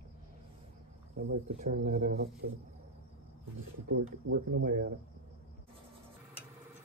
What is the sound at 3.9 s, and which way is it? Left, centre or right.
Speech, right.